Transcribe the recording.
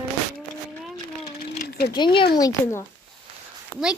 Virginia and Lincoln.